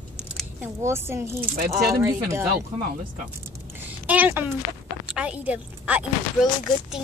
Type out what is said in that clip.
And Wilson, he's Baby, tell them you finna done. Go. Come on, let's go. And I eat really good things.